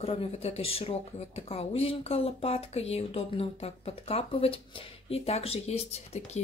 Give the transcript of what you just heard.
Кроме вот этой широкой, вот такая узенькая лопатка, ей удобно вот так подкапывать. И также есть такие